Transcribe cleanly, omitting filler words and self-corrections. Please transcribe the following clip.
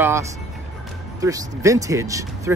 Ross vintage thrift.